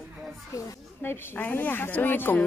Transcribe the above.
哎呀，终于供。